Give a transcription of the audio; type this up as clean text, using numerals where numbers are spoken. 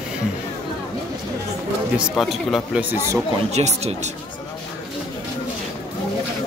This particular place is so congested.